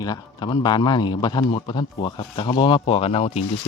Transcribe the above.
นี่ละถ้ามันบานมากนี่บ่ทันหมดบ่ทันปัวครับแต่เขาบ่มาพอกันเน่าทิ้งซื่อ